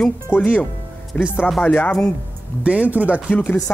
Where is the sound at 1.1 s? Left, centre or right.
Centre.